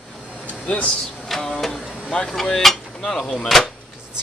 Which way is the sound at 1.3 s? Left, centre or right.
Centre.